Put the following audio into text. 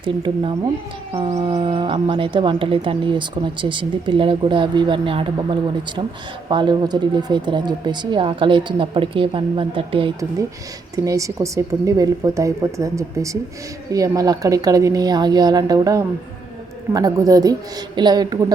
తింటున్నాము. అమ్మనైతే వంటలు అయితే అన్నీ చేసుకొని వచ్చేసింది. పిల్లలకు కూడా అవి ఇవన్నీ ఆట బొమ్మలు కొనిచ్చినాం. వాళ్ళు కొంచెం రిలీఫ్ అవుతారని చెప్పేసి. ఆకలి అవుతుంది, అప్పటికే 1, 1:30 అవుతుంది. తినేసి కొద్దిసేపు ఉండి వెళ్ళిపోతే అయిపోతుంది అని చెప్పేసి. ఇక మళ్ళీ అక్కడిక్కడ తిని ఆగేయాలంటే కూడా మనకు కుదరదు. ఇలా పెట్టుకుంటే.